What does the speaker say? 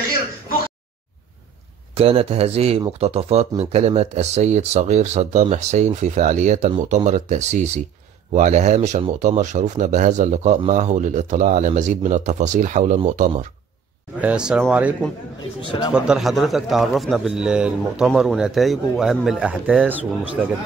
كانت هذه مقتطفات من كلمة السيد صغير صدام حسين في فعاليات المؤتمر التأسيسي. وعلى هامش المؤتمر شرفنا بهذا اللقاء معه للاطلاع على مزيد من التفاصيل حول المؤتمر. السلام عليكم. تفضل حضرتك تعرفنا بالمؤتمر ونتائجه وأهم الأحداث والمستجدات.